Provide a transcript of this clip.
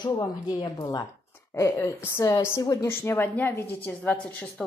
Вам, где я была. С сегодняшнего дня, видите, с 26